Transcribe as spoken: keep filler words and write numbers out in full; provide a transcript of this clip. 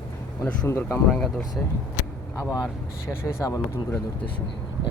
অনেক সুন্দর কামরাঙ্গা ধরছে, আবার শেষ হয়েছে, আবার নতুন করে ধরতেছে।